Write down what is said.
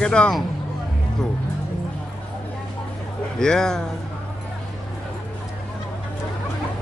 Dong. Tuh. Ya.